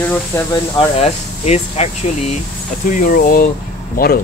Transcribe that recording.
07 RS is actually a 2-year-old model.